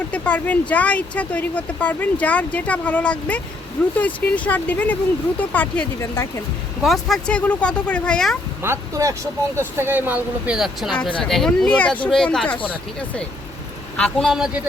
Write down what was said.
করতে পারবেন, যা ইচ্ছা তৈরি করতে পারবেন। যার যেটা ভালো লাগবে দ্রুত স্ক্রিনশট দিবেন এবং দ্রুত পাঠিয়ে দিবেন। দেখেন গজ থাকছে, এগুলো কত করে ভাইয়া? মাত্র 150 টাকায় মালগুলো পেয়ে যাচ্ছেন আপনারা। দেখেন, only পুরোটা জুড়ে কাজ 150। করা, ঠিক আছে? এখন আমরা যেটা